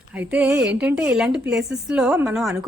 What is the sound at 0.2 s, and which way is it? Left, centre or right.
Speech, centre.